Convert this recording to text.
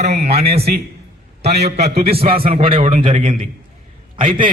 మానేసి తన యొక్క తుది శ్వాసను కూడా ఇవ్వడం జరిగింది. అయితే.